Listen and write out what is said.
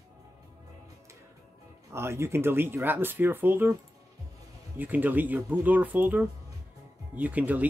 You can delete your Atmosphere folder. You can delete your bootloader folder. You can delete